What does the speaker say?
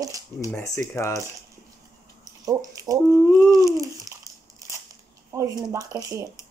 Messi card. Oh, oh. Oh, he's in the back, I see it.